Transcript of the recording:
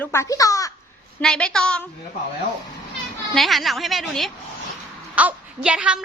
ลูกไปพี่ต่อไหนใบตอง อยู่ในกระเป๋าแล้ว ไหนหันหลังให้แม่ดูนี้ เอาอย่าทำ